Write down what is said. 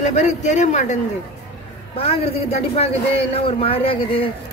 சில பேருக்கு தெரிய மாட்டேங்குது, பார்க்குறதுக்கு தடிப்பாக்குது, என்ன ஒரு மாதிரியாக்குது.